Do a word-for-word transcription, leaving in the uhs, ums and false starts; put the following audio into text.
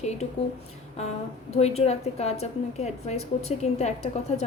সেইটুকু ধৈর্য রাখতে কার্ডস আপনাকে অ্যাডভাইস করছে। কিন্তু একটা কথা।